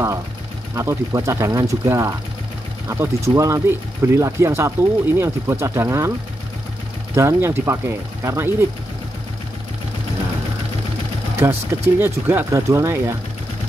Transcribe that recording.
Atau dibuat cadangan juga, atau dijual nanti beli lagi yang satu, ini yang dibuat cadangan dan yang dipakai karena irit. Nah, gas kecilnya juga gradual naik ya.